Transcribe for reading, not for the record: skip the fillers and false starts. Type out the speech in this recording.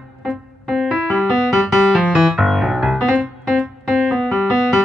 (no speech)